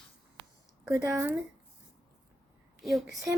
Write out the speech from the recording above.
그 다음 세.